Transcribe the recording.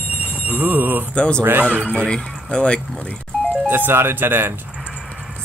Ooh, that was a lot of money. I like money. That's not a dead end.